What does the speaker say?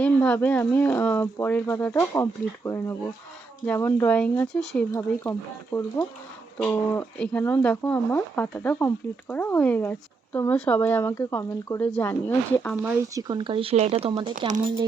সেমভাবে আমি পরের পাতাটাও কমপ্লিট করে নেব। যেমন ড্রয়িং আছে সেইভাবেই কমপ্লিট করব। তো এখানেও দেখো আমার পাতাটা কমপ্লিট করা হয়ে গেছে। তোমরা সবাই আমাকে কমেন্ট করে জানিও যে আমার এই চিকনকারি সেলাইটা তোমাদের কেমন লেগেছে।